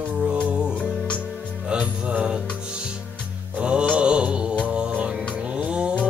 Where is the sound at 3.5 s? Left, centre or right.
Centre.